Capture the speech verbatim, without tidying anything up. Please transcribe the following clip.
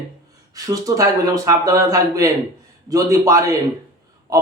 সুস্থ থাকবেন এবং সাবধানে থাকবেন যদি পারেন।